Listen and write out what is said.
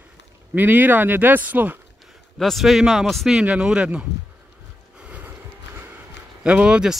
miniranje desilo, da sve imamo snimljeno uredno. Evo ovdje.